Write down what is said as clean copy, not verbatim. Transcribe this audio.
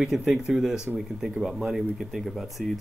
We can think through this and we can think about money, we can think about seeds.